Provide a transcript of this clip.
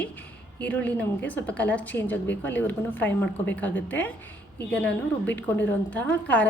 ಈರುಳ್ಳಿ ನಮಗೆ ಸ್ವಲ್ಪ ಕಲರ್ ಚೇಂಜ್ ಆಗಬೇಕು, ಅಲ್ಲಿವರೆಗೂ ಫ್ರೈ ಮಾಡ್ಕೋಬೇಕಾಗುತ್ತೆ. ಈಗ ನಾನು ರುಬ್ಬಿಟ್ಕೊಂಡಿರುವಂತಹ ಖಾರ.